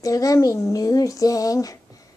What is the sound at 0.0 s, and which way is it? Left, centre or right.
A woman's voice, left.